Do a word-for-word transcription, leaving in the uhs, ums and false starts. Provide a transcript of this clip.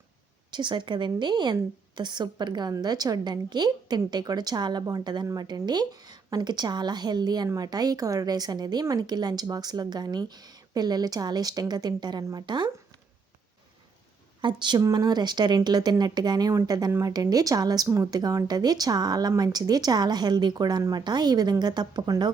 చూసారు కదండి ఎంత సూపర్గా ఉందో చూడడానికి. తింటే కూడా చాలా బాగుంటుంది అనమాట అండి. మనకి చాలా హెల్దీ అనమాట ఈ కర్డ్ రైస్ అనేది. మనకి లంచ్ బాక్స్లో కానీ పిల్లలు చాలా ఇష్టంగా తింటారనమాట. అచ్చం మనం రెస్టారెంట్లో తిన్నట్టుగానే ఉంటుంది అనమాట అండి. చాలా స్మూత్గా ఉంటుంది, చాలా మంచిది, చాలా హెల్దీ కూడా అనమాట. ఈ విధంగా తప్పకుండా.